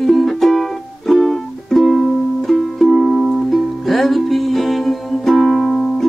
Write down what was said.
Let it be.